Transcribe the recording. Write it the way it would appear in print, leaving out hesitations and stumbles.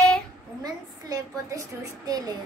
Women's లేకపోతే సృష్టి లేదు.